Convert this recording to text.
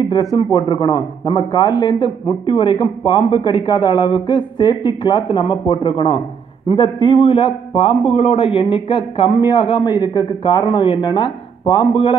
ட்ரெஸ்ஸும் போட்டிருக்கணும். நம்ம கால்லேருந்து முட்டி வரைக்கும் பாம்பு கடிக்காத அளவுக்கு சேஃப்டி கிளாத் நம்ம போட்டிருக்கணும். இந்த தீவுல பாம்புகளோட எண்ணிக்கை கம்மியாகாமல் இருக்கிறதுக்கு காரணம் என்னன்னா, பாம்புகளை